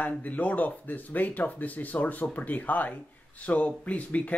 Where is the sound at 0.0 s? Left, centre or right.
Left.